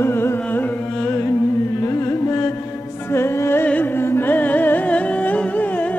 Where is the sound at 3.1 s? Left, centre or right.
Left.